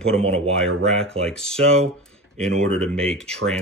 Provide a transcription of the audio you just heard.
Put them on a wire rack like so in order to make